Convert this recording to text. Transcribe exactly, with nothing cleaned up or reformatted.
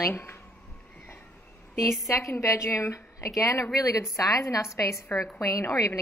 The second bedroom, again, a really good size, enough space for a queen or even a